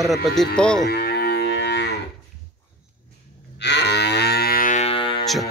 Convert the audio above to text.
Repetir todo.